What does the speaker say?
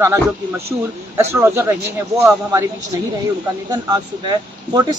राणा जो कि मशहूर एस्ट्रोलॉजर रहे हैं, वो अब हमारे बीच नहीं रहे। उनका निधन आज सुबह फोर्टिस।